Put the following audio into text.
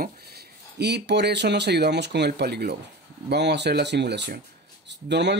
Y por eso nos ayudamos con el paliglobo. Vamos a hacer la simulación. Normalmente.